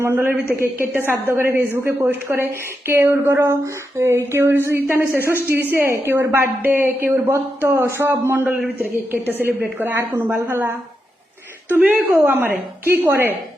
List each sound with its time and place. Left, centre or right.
0.0 s a woman's voice: right